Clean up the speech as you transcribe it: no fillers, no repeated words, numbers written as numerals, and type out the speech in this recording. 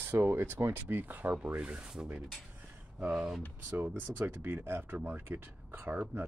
So it's going to be carburetor related. So this looks like to be an aftermarket carb, not